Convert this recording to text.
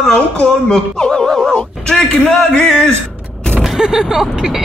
Chicken nuggets! Okej.